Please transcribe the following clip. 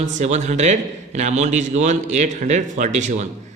700 and amount is given 847.